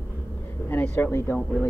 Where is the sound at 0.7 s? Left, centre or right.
Left.